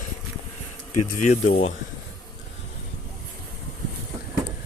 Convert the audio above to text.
Під відео.